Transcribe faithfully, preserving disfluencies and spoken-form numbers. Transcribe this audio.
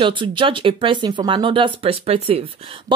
To judge a person from another's perspective. But